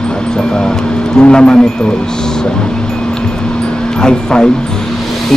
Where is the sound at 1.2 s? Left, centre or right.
Left.